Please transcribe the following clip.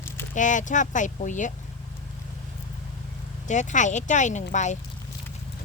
แกชอบใส่ปุ๋ยเยอะ เจอไข่ไอ้จ้อยหนึ่งใบ